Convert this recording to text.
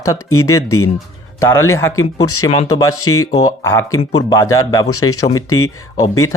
অর্থাৎ ঈদের দিন তারালি হাকিমপুর সীমান্তবাসী ও হাকিমপুর বাজার ব্যবসায়ী সমিতি ও।